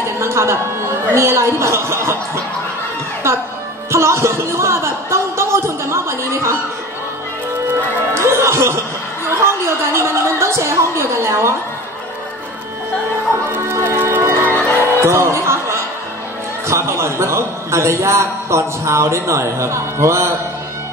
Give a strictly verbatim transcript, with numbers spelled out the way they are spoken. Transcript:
กันบ้างคะแบบมีอะไรที่แบบ แบบทะเลาะกันหรือว่าแบบต้องต้องอดทนกันมากกว่านี้ไหมคะ อยู่ห้องเดียวกันนี่มันมันต้องแชร์ห้องเดียวกันแล้วอะ ก็ ถูกไหมคะ คาเท่าไหร่ มัน เนาะ อาจจะยากตอนเช้านิดหน่อยครับ เพราะว่า